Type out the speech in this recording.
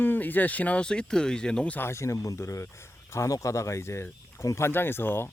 이제 시나노스위트 이제 농사 하시는 분들을 간혹 가다가 이제 공판장에서